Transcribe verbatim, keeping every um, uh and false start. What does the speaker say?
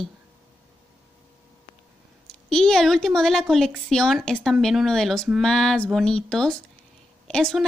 Y el último de la colección es también uno de los más bonitos. Es una